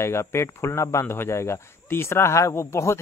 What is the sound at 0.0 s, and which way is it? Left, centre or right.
Speech, left.